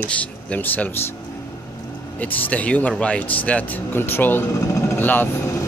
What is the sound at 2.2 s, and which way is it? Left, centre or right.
Speech, centre.